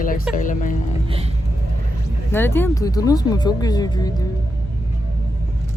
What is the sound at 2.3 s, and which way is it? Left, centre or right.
Speech, centre.